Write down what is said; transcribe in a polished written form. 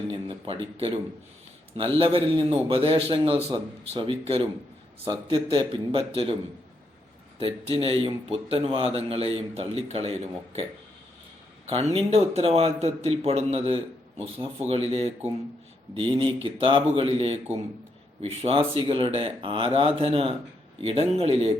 നിന്ന് പഠിക്കലും നല്ലവരിൽ നിന്ന് ഉപദേശങ്ങൾ ശ്രവിക്കലും സത്യത്തെ പിൻപറ്റലും തെറ്റിനെയും പുത്തൻവാദങ്ങളെയും തള്ളിക്കളയലുമൊക്കെ. കണ്ണിന്റെ ഉത്തരവാദിത്തത്തിൽപ്പെടുന്നത് മുസ്ഹഫുകളിലേക്കും ദീനി കിതാബുകളിലേക്കും വിശ്വാസികളുടെ ആരാധന ഇടങ്ങളിലേക്കും.